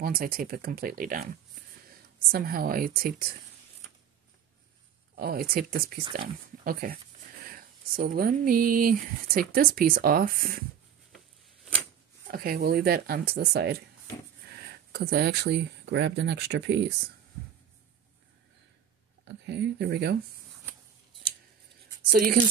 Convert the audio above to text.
Once I tape it completely down. Somehow I taped this piece down. Okay. So let me take this piece off. Okay, we'll leave that onto the side because I actually grabbed an extra piece. Okay, there we go. So you can